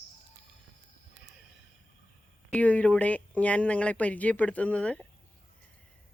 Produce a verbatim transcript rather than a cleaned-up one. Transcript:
വീഡിയോയിലൂടെ ഞാൻ നിങ്ങളെ പരിചയപ്പെടുത്തുന്നത്.